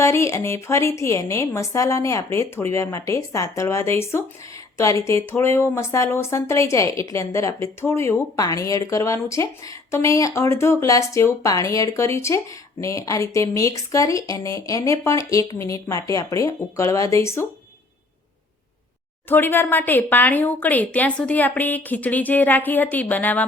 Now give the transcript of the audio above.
કરી અને ફરીથી એને મસાલાને આપણે થોડીવાર માટે સાંતળવા દઈશું. તો આ રીતે થોડો એવો મસાલો સંતળાઈ જાય એટલે અંદર આપણે થોડું એવું પાણી એડ કરવાનું છે. તો મેં અહીંયા અડધો ગ્લાસ જેવું પાણી એડ કર્યું છે અને આ રીતે મિક્સ કરી અને એને પણ 1 મિનિટ માટે આપણે ઉકળવા દઈશું. થોડીવાર માટે પાણી ઉકળે ત્યાં સુધી આપણી ખીચડી જે રાખી હતી બનાવવા.